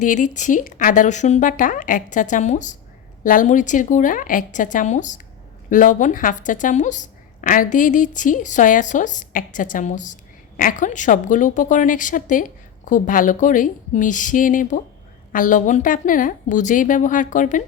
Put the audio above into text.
দিয়ে দিচ্ছি আদা রসুন বাটা 1 চা চামচ, লাল মরিচের গুঁড়া 1 চা চামচ, লবণ হাফ চা চামচ, আর দিয়ে দিচ্ছি সয়া সস 1 চা চামচ। এখন সবগুলো উপকরণ একসাথে খুব ভালো করেই মিশিয়ে নেব। আর লবণটা আপনারা বুঝেই ব্যবহার করবেন।